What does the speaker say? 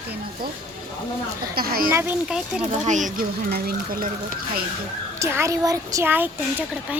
ते नको, फक्त हा एक. नवीन काहीतरी बघ हा बघ, हा एक घेऊ. हा नवीन कलर बघ, हा एक घेऊ. ती आरी वर्कची आहे त्यांच्याकडे पाय.